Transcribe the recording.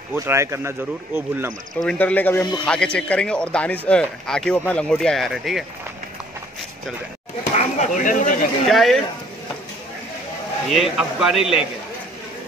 वो ट्राई करना ज़रूर, वो भूलना मत। तो विंटर लेग अभी हम लोग खा के चेक करेंगे और दानिश आके वो अपना लंगोटिया आया है, ठीक है, चलते हैं। क्या है ये? अफगानी लेग है।